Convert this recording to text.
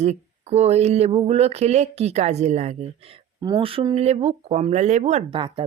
যে এই লেবুগুলো খেলে কি কাজে লাগে। মৌসুমি লেবু, কমলা লেবু আর বাতাবি।